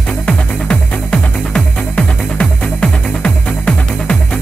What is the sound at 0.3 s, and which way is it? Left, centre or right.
Music, centre.